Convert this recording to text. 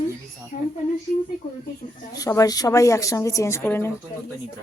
সবাই সবাই একসঙ্গে চেঞ্জ করে নেব।